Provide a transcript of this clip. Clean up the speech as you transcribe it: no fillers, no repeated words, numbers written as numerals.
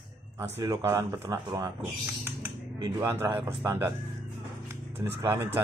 Asli lokalan peternak Tulungagung. Indukan terah ekor standar. Jenis kelamin.